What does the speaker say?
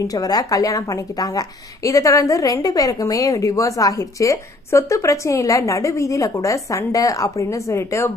அப்படின்றவரை கல்யாணம் பண்ணிக்கிட்டாங்க. இதை தொடர்ந்து ரெண்டு பேருக்குமே டிவோர்ஸ் ஆகிருச்சு. சொத்து பிரச்சனையில நடு வீதியில கூட சண்டை அப்படின்னு சொல்லிட்டு.